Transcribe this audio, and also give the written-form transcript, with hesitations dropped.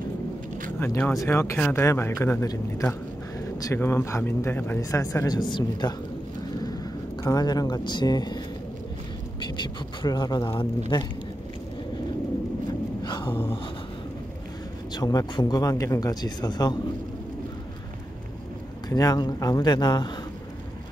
안녕하세요. 캐나다의 맑은 하늘입니다. 지금은 밤인데 많이 쌀쌀해졌습니다. 강아지랑 같이 피피푸푸를 하러 나왔는데 정말 궁금한 게 한 가지 있어서 그냥 아무데나.